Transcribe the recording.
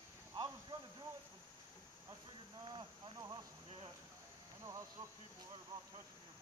I was going to do it, but I figured, nah, I know how some people are about touching your